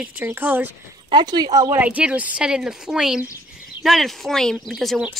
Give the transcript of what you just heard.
Turn colors. Actually, what I did was set it in the flame. Not in flame, because it won't.